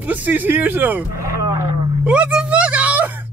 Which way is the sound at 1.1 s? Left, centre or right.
Right.